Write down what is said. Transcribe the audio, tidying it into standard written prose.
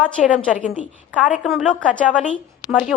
చేయడం జరిగింది. కార్యక్రమంలో ఖజావలి మరియు.